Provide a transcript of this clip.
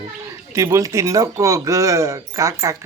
ती बोलती नको ग, काका.